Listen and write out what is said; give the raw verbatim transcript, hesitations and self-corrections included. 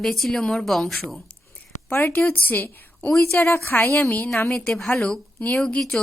Basil মোর বংশ। পরেরটি হচ্ছে, উই চারা খাই আমি নামেতে ভালুক, নেওগি।